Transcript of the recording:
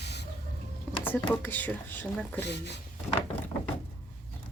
Це поки що ще накрию.